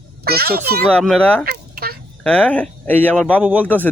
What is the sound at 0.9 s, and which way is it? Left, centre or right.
Speech, centre.